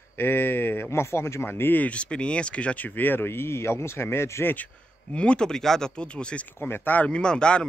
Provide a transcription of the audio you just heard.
Uma forma de manejo, experiência que já tiveram aí, alguns remédios. Gente, muito obrigado a todos vocês que comentaram, me mandaram.